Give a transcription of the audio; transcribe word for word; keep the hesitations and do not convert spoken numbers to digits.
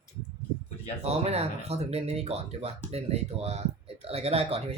กูจะยัด อ๋อไม่นานเขาถึงเล่นนี่ก่อนใช่ปะเล่นไอตัวไอ้อะไรก็ได้ก่อนที่ไม่ใช่